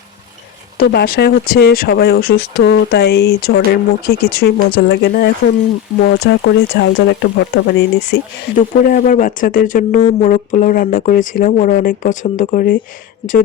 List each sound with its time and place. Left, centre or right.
0.8 s speech: left
8.5 s speech: left